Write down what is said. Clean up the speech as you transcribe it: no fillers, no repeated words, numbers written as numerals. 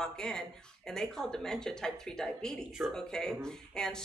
In and they call dementia type 3 diabetes. Sure. Okay. And